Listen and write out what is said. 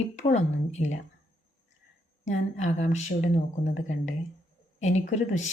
ഇപ്പോഴൊന്നും ഇല്ല. ഞാൻ ആകാംക്ഷയോടെ നോക്കുന്നത് കണ്ട് എനിക്കൊരു.